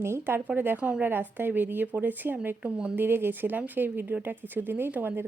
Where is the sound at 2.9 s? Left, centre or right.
Right.